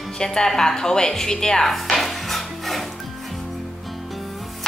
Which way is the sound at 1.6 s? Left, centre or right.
Centre.